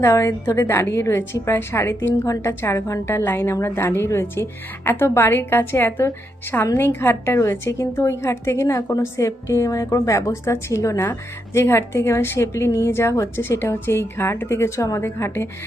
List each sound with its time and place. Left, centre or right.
0.2 s a woman's voice: left
0.5 s a woman's voice: left